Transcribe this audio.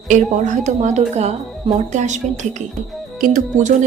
এরপর হয়তো মা দুর্গা মর্তে আসবেন ঠিকই, কিন্তু পুজো।